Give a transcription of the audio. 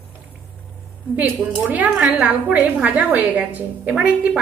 বেগুন বড়ি আমার লাল করে ভাজা হয়ে গেছে। এবার একটি